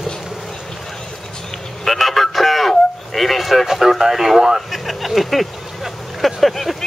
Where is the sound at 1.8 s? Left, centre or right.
Centre.